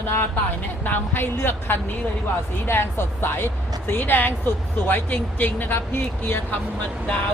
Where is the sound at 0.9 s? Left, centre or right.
Left.